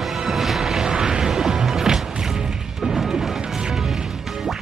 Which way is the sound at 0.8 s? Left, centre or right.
Centre.